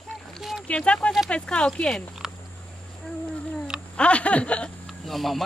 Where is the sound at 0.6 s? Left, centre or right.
Centre.